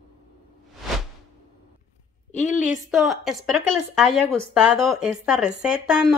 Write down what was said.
Y listo, espero que les haya gustado esta receta. No